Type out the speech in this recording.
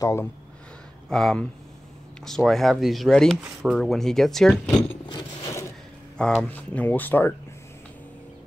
Them. So I have these ready for when he gets here, and we'll start.